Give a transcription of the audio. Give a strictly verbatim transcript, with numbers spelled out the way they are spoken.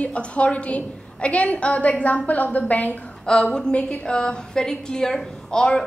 Authority. Again, uh, the example of the bank uh, would make it uh, very clear or.